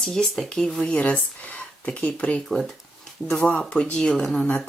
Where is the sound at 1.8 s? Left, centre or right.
Left.